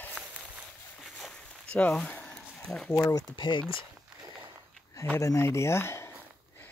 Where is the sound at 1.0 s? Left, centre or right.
Centre.